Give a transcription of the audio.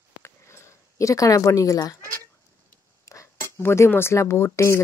ଇଟା କାଣା ବନିଗଲା? ବୋଧେ ମସଲା ବହୁତଟେ ହେଇଗଲା।